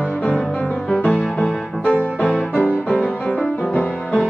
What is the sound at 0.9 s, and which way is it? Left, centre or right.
Music, left.